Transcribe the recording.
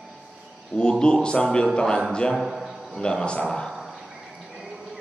Wudu sambil telanjang nggak masalah.